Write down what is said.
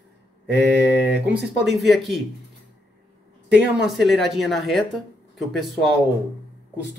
Como vocês podem ver aqui, tem uma aceleradinha na reta, que o pessoal costuma.